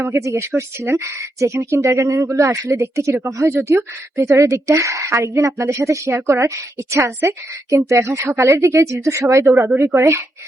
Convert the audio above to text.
আমাকে জিজ্ঞেস করছিলেন যে এখানে কিন্ডারগার্টেন গুলো আসলে দেখতে কিরকম হয়। যদিও ভেতরের দিকটা আরেকদিন আপনাদের সাথে শেয়ার করার ইচ্ছা আছে, কিন্তু এখন সকালের দিকে যেহেতু সবাই দৌড়াদৌড়ি করে,